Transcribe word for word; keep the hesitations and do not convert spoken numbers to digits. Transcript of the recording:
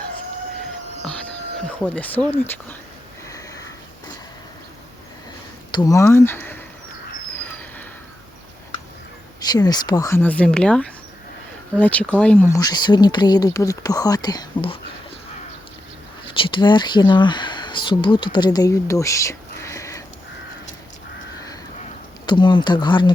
Виходить сонечко, туман, ще не спахана земля, але чекаємо, може, сьогодні приїдуть, будуть пахати, бо в четвер і на суботу передають дощ. Туман так гарно.